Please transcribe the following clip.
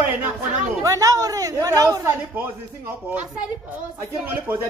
Wena o reng? Wena o reng? Sale boss, sing boss. A ke re no le boss.